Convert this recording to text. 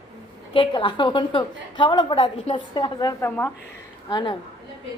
கேட்கலாம், ஒன்றும் கவலைப்படாதீங்க சரத்தம்மா. ஆனால்.